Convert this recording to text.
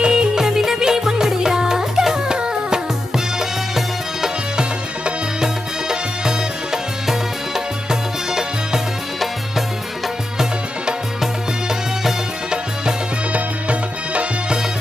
نوي نوي بنګړي راکا.